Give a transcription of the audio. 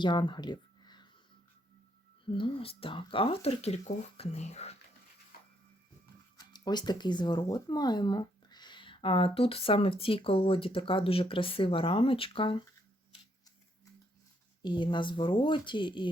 Янголів. Ну, ось так. Автор кількох книг. Ось такий зворот маємо. А тут саме в цій колоді така дуже красива рамочка. І на звороті, і